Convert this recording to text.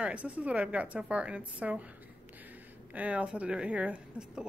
Alright, so this is what I've got so far, and it's so... I also have to do it here. The